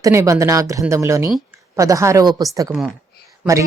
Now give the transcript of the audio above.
నిబంధన గ్రంథములోని 16వ పుస్తకము. మరియు.